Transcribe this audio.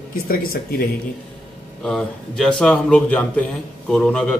किस तरह की सख्ती रहेगी? जैसा हम लोग जानते हैं, कोरोना का